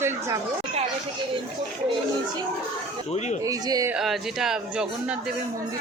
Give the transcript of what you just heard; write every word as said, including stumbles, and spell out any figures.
যাবো। আগে থেকে রেনকোট পরিয়ে নিয়েছি। এই যে যেটা জগন্নাথ দেবের মন্দির।